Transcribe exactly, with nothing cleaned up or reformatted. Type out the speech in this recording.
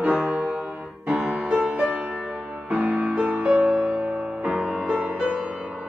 (no speech)